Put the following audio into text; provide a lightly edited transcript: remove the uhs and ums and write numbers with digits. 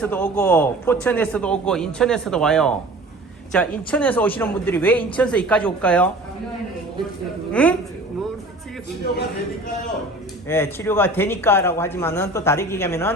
오고 포천에서도 오고 인천에서도 와요. 자, 인천에서 오시는 분들이 왜 인천에서 여기까지 올까요? 응? 모르지. 치료가 되니까요. 예, 치료가 되니까라고 하지만은 또 다르게 얘기하면은.